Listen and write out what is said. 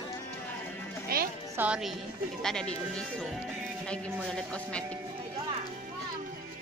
Sorry, kita ada di Uniso. Lagi mau lihat kosmetik.